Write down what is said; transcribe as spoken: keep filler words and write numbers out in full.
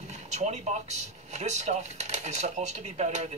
twenty bucks. This stuff is supposed to be better than